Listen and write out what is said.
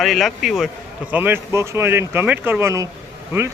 સારી લાગતી હોય તો કમેન્ટ બોક્સમાં જઈને કમેન્ટ કરવાનું ભૂલ.